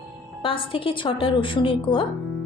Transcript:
5 থেকে 6টা রসুনের কোয়া।